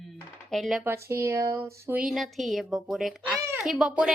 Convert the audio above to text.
એટલે પછી સુઈ નથી એ બપોરે, આખી બપોરે.